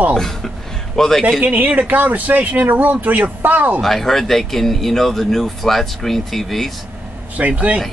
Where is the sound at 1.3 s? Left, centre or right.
Right.